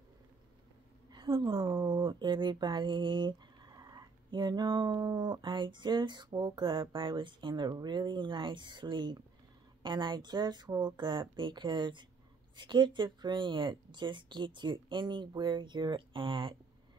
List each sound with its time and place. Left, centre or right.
1.1 s speech: centre